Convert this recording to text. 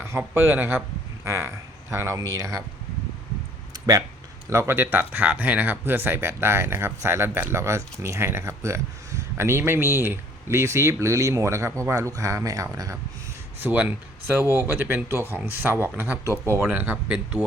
Hopper นะครับ ทางเรามีนะครับ แบตเราก็จะตัดถาดให้นะครับ เพื่อใส่แบตได้นะครับ สายรัดแบตเราก็มีให้นะครับ เพื่อ อันนี้ไม่มี receive หรือรีโมทนะครับ เพราะว่าลูกค้าไม่เอานะครับ ส่วน servo ก็จะเป็นตัวของ s a w o k นะครับ ตัว Pro เลยนะครับ เป็นตัว